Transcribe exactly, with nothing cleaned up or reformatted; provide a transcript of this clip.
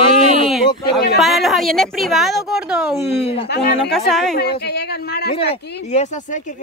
Sí. Para los aviones privados, gordo, uno nunca sabe. Que llega el mar hasta aquí. Y esa acequia que